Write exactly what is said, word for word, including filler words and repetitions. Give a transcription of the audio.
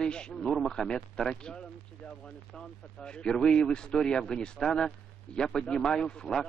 Нур Мохаммед Тараки. Впервые в истории Афганистана я поднимаю флаг.